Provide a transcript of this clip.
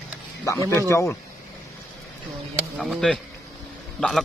ដាក់ម្ទេសចូល ដាក់ម្ទេសដាក់។